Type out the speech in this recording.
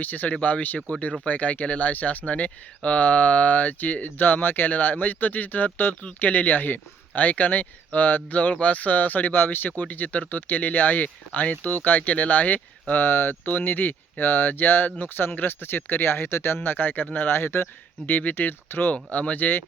2200 कोटी रुपये काय केलेला आहे शासनाने ची जमा केलेला आहे, म्हणजे तो तिची तरतूद केलेली आहे, आहे का नाही? जवळपास 2250 कोटीची तरतूद केलेली आहे आणि तो काय केलेला आहे, तो निधी ज्या नुकसानग्रस्त शेतकरी आहेत तर त्यांना काय करणार आहेत, DBT through म्हणजे.